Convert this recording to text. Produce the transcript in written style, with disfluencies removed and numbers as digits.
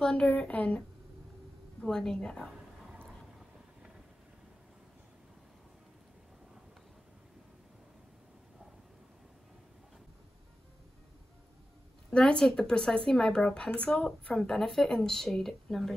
Blender and blending that out. Then I take the Precisely My Brow Pencil from Benefit in shade number